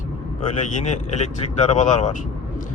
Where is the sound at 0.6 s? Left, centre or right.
Centre.